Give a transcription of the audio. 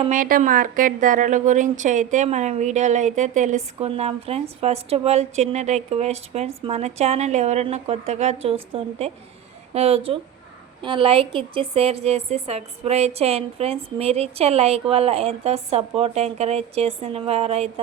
టమాటా market ధరల గురించి అయితే మనం వీడియోలో అయితే తెలుసుకుందాం friends. First of all చిన్న రిక్వెస్ట్ ఫ్రెండ్స్, మన ఛానల్ ఎవరైనా కొత్తగా చూస్తుంటే రోజు లైక్ ఇచ్చి, షేర్ చేసి, సబ్స్క్రైబ్ చేయండి ఫ్రెండ్స్. మీరు ఇచ్చే లైక్ వల్ల ఎంతో సపోర్ట్, ఎంకరేజ్ చేసిన వారైతే.